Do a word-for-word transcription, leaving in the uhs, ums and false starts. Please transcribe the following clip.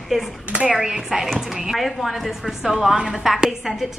Is very exciting to me. I have wanted this for so long, and the fact they sent it to